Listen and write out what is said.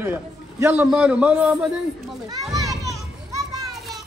یەڵا مانۆ، مانۆ ئامادەی؟ بەڵێ.